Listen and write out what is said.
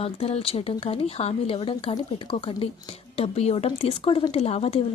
వాగ్దానాలు చేయడం కానీ హామీలు ఇవ్వడం కానీ పెట్టుకోకండి. డబ్బు ఇవ్వడం, తీసుకోవడం వంటి లావాదేవీలు.